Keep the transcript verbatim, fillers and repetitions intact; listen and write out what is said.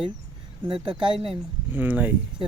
नाही तर काही नाही मग. नाही.